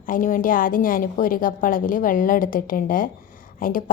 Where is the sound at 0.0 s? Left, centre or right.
Left.